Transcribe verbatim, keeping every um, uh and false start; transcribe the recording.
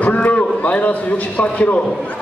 Blue 마이너스 육십사 킬로그램.